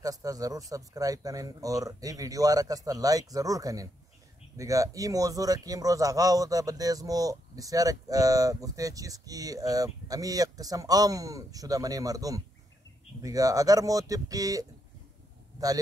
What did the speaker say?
کسته ضرور سبسکرایب کنین اور ای ویڈیو را کسته لایک ضرور کنین. دیگه ای موضوع را که امروز آقا آورده بلده از مو بسیار گفته چیز که امی یک قسم عام شده منی مردم. دیگه اگر مو طبق